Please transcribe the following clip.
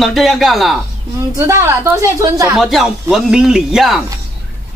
能这样干了。嗯，知道了，多谢村长。什么叫文明礼让？